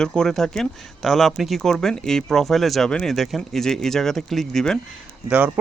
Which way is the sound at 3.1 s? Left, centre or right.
Centre.